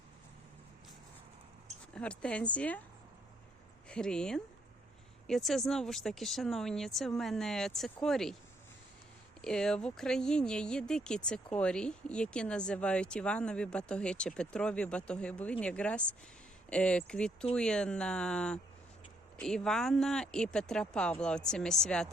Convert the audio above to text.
Гортензія, хрін. І оце знову ж таки, шановні, це в мене цикорій. В Україні є дикий цикорій, який називають Іванові батоги чи Петрові батоги, бо він якраз квітує на Івана і Петра Павла оцими святами.